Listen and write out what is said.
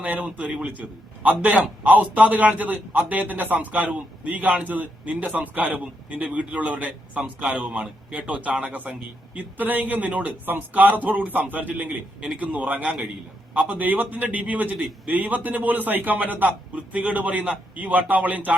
നേരവും തെറി വിളിച്ചത്. അദ്ദേഹം ആ ഉസ്താദ് കാണിച്ചത് അദ്ദേഹത്തിന്റെ സംസ്കാരവും നീ കാണിച്ചത് നിന്റെ സംസ്കാരവും നിന്റെ വീട്ടിലുള്ളവരുടെ സംസ്കാരവുമാണ്. കേട്ടോ ചാണകസംഖി? ഇത്രയെങ്കിലും നിന്നോട് സംസ്കാരത്തോടു കൂടി സംസാരിച്ചില്ലെങ്കിൽ എനിക്കൊന്നും ഉറങ്ങാൻ കഴിയില്ല. അപ്പൊ ദൈവത്തിന്റെ DP വെച്ചിട്ട് ദൈവത്തിന് പോലും സഹിക്കാൻ പറ്റാത്ത വൃത്തികേട് പറയുന്ന ഈ വട്ടാവളയും.